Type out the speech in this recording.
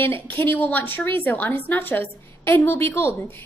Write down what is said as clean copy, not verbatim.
And Kenny will want chorizo on his nachos and we'll be golden.